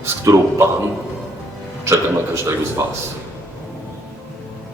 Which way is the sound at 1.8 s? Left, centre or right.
Right.